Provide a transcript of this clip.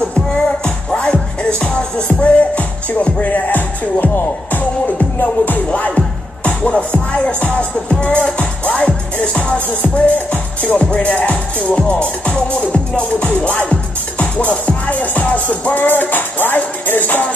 To burn, right, and it starts to spread, she gonna bring that attitude home. You don't wanna do nothing with their life. When a fire starts to burn, right, and it starts to spread, she gonna bring that attitude home. You don't wanna do nothing with their life. When a fire starts to burn, right, and it starts